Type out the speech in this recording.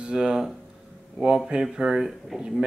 The wallpaper.